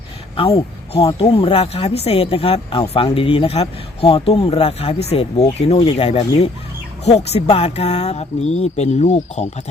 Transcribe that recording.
เอาห่อตุ้มราคาพิเศษนะครับ เอาฟังดีๆนะครับห่อตุ้มราคาพิเศษโวเคโนใหญ่ ๆ แบบนี้ 60 บาทครับนี้เป็นลูกของพัท